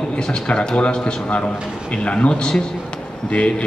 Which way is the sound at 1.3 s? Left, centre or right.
Left.